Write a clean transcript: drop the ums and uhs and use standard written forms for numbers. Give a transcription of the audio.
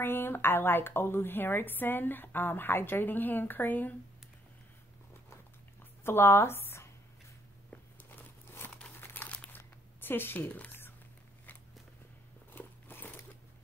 I like Ole Henriksen hydrating hand cream. Floss. Tissues.